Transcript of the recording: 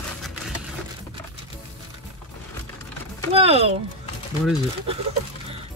Whoa. What is it?